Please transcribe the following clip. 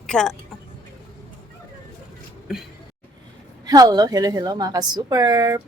Hello, hello, hello mga ka-super!